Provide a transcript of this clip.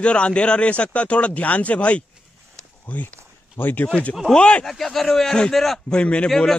इधर अंधेरा रह सकता है, थोड़ा ध्यान से भाई। ओए, भाई देखो ओए! क्या कर रहे हो यार अंधेरा? भाई मैंने बोला।